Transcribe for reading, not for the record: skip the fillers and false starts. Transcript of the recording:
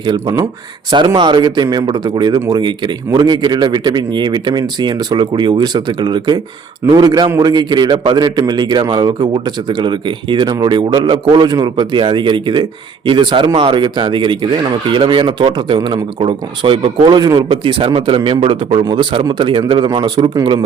Help பண்ணும். சரும ஆரோக்கியத்தை மேம்படுத்தக்கூடியது முருங்கைக்கீரை. முருங்கைக்கீரையில் vitamin A, vitamin C என்று சொல்லக்கூடிய உயிர் சத்துக்கள் இருக்குது. 100 கிராம் முருங்கைக்கீரையில் 18 மில்லிகிராம் அளவுக்கு ஊட்டச்சத்துக்கள் இருக்குது. இது நம்மளுடைய உடலில் கோலோஜன் உற்பத்தியை அதிகரிக்குது. இது சரும ஆரோக்கியத்தை அதிகரிக்குது. நமக்கு இளமையான தோற்றத்தை வந்து நமக்கு கொடுக்கும். ஸோ இப்போ கோலோஜன் உற்பத்தி சருமத்தில் மேம்படுத்தப்படும் போது சருமத்தில் எந்த விதமான சுருக்கங்களும்